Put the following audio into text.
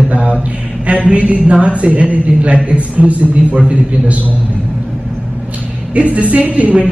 About, and we did not say anything like exclusively for Filipinos only. It's the same thing when